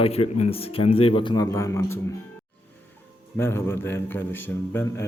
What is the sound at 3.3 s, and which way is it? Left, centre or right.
A man's voice, centre.